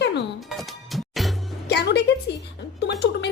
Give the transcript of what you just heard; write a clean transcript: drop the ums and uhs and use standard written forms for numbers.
কেন? কেন ডেকেছি? তোমার ছোট মেয়ের।